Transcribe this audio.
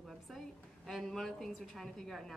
Website, and one of the things we're trying to figure out now.